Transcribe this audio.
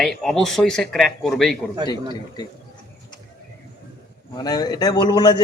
অবশ্যই সে ক্র্যাক করবেই করবে। ঠিক ঠিক ঠিক। মানে এটাই বলবো না যে।